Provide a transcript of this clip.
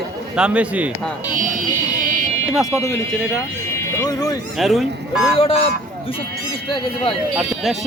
দাম বেশি। হ্যাঁ। এই মাছ কত করে নিচ্ছেন এটা? রুই রুই। হ্যাঁ, রুই। রুই ওটা 230 টাকা কেজি ভাই। আর 150।